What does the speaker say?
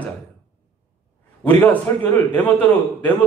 자예요. 우리가 설교를 내 멋대로.